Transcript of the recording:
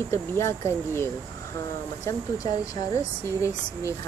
Kita biarkan dia. Ha, macam tu cara-cara sirih-sirihan.